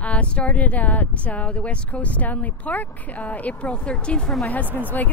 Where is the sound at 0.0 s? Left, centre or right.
Left.